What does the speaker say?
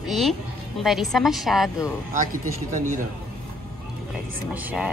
E Larissa Machado. Ah, aqui tem escrito Anira. Larissa Machado.